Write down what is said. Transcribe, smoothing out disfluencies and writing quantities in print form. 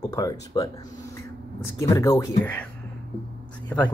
Parts, but let's give it a go here. See if I can.